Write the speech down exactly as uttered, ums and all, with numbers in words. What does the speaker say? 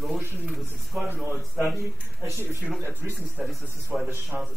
Lotion. This is quite an old study. Actually, if you look at recent studies, this is why this chart is